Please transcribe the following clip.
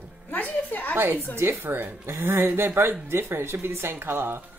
Imagine if it actually Wait, it's different. They're both different. It should be the same color.